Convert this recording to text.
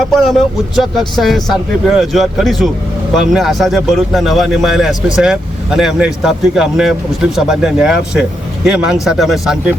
પણ અમે ઉચ્ચ કક્ષાએ શાંતિપ્રિય રજૂઆત કરીશું. પણ અમને આશા છે ભરૂચના નવા નિમાયેલા એસપી સાહેબ અને એમને સ્થાપથી કે અમને મુસ્લિમ સમાજને ન્યાય આપશે, એ માંગ સાથે અમે શાંતિ.